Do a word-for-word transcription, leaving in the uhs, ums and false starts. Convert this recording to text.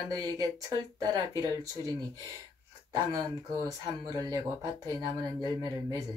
너희에게 철 따라 비를 주리니 땅은 그 산물을 내고 밭의 나무는 열매를 맺으리라.